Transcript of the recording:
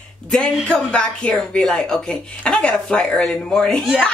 Then come back here and be like, okay. And I got to fly early in the morning. Yeah.